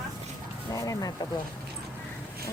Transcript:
ได้อะไรมาตกลง